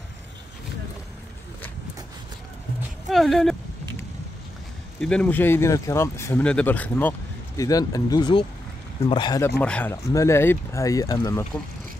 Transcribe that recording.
لا لا. إذا مشاهدينا الكرام فهمنا دابا الخدمة، إذا ندوزو المرحلة بمرحلة. ملاعب ها هي امامكم.